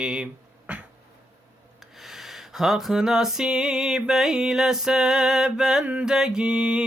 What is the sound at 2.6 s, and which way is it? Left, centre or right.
Music, centre.